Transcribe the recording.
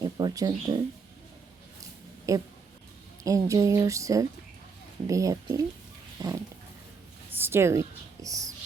এ পর্যন্ত। Enjoy yourself, be happy and stay with peace.